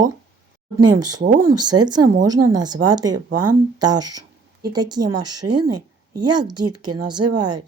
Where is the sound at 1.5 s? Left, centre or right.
Centre.